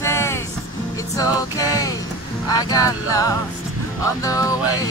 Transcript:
It's okay, I got lost on the way.